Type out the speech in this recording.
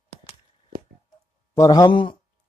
पर हम।